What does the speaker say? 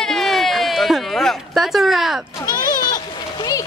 That's a wrap. That's a wrap.